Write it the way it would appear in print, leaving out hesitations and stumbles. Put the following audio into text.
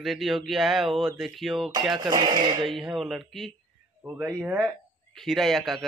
Ready हो गया है। वो देखिए वो क्या करने के लिए गई है, वो लड़की वो गई है खीरा या का।